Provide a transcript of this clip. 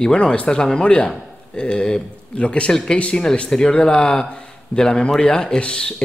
Y bueno, esta es la memoria. Lo que es el casing, el exterior de la memoria, es